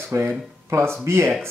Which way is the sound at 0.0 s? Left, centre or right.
Right.